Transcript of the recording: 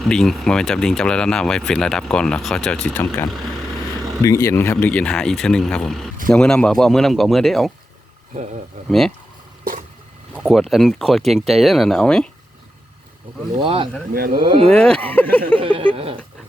ดิ่งบ่แม่นจับดิ่งจับระดับน้ำไว้เป็นระดับก่อนแล้วเขาเจ้าสิทำการ ดึงเอ็นครับดึงเอ็นหาอีกเทื่อนึงครับผมเอามือนำบ่บ่เอามือนำก็เอามือเด้เอา แหม ขวดอันขวดเกรงใจเด้อนั่นน่ะเอาไหม เมื่อรู้ เออ